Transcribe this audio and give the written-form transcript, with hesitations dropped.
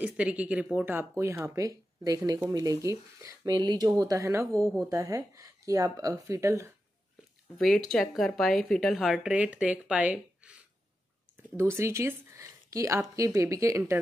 इस तरीके की रिपोर्ट आपको यहाँ पे देखने को मिलेगी। मेनली जो होता है ना वो होता है कि आप fetal wait check कर पाए, fetal heart rate देख पाए। दूसरी चीज़ कि आपके बेबी के